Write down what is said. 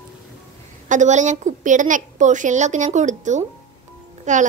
അതുപോലെ ഞാൻ കുപ്പിയുടെ നെക്ക് പോർഷനിലൊക്കെ ഞാൻ കൊടുത്തു കളർ.